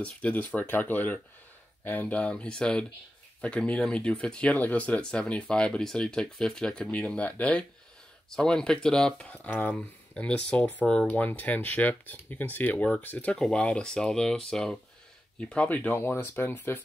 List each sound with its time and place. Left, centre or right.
0.0 s speech: centre
16.0 s speech: left